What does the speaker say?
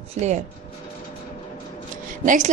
Flare. Next.